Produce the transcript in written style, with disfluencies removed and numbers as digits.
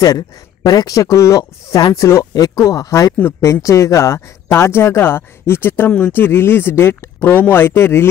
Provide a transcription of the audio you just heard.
ప్రేక్షకుల్లో ఫ్యాన్స్లో ఎక్కువ హైప్ను పెంచేయగా తాజాగా ఈ చిత్రం నుంచి release date promo అయితే రిలీజ్.